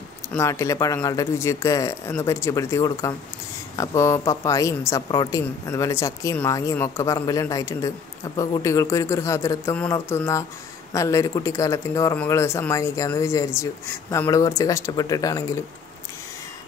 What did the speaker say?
നാട്ടിലെ പഴങ്ങളുടെ രുചിയൊക്കെ ഒന്ന് പരിചയപ്പെടുത്തി കൊടുക്കാം. അപ്പോൾ പപ്പായയും സപ്രോട്ടയും അതുപോലെ ചക്കയും മാങ്ങയും ഒക്കെ പറമ്പിലുണ്ടായിട്ടുണ്ട്. അപ്പോൾ കുട്ടികൾക്കൊരു ഗൃഹാതുരത്വം ഉണർത്തുന്ന നല്ലൊരു കുട്ടിക്കാലത്തിന്റെ ഓർമ്മകൾ സമ്മാനിക്കാമെന്ന് വിചാരിച്ചു. നമ്മൾ കുറച്ച് കഷ്ടപ്പെട്ടിട്ടാണെങ്കിലും.